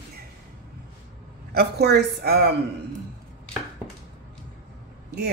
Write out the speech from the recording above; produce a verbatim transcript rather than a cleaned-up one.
Of course, um, yeah.